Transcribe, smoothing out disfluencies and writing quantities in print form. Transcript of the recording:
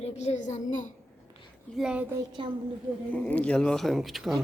Görebiliriz anne. L'deyken bunu görebiliriz. Gel bakayım küçük hanım.